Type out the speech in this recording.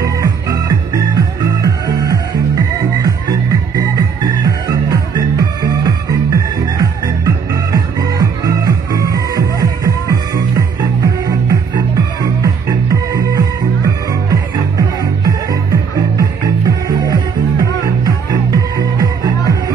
(no speech)